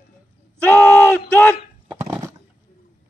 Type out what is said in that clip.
सावधान।